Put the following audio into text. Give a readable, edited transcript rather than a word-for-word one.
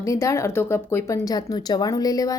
દાળ, અડધો કપ કોઈપણ જાતનું ચવાણું લઈ લેવાનું.